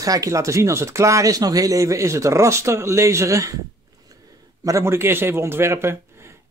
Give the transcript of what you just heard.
Ga ik je laten zien als het klaar is nog heel even, is het raster laseren. Maar dat moet ik eerst even ontwerpen.